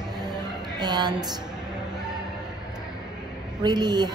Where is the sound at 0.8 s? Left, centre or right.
Centre.